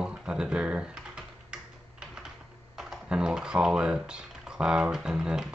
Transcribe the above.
Editor, and we'll call it cloud init.